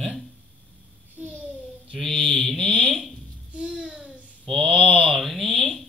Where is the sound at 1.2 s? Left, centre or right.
Right.